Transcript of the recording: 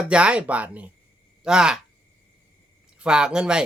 ยายบาดนี้ ฝากเงินไว้